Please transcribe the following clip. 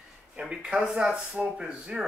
And because that slope is 0,